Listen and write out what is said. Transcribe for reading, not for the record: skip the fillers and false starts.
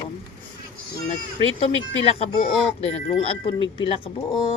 Nagprito mig pila ka buok, then naglungag pud mig pila ka buok.